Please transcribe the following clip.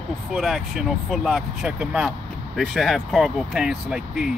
Footaction or Foot Locker, check them out. They should have cargo pants like these.